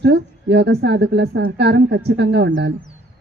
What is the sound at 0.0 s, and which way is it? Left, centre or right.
A woman's voice, right.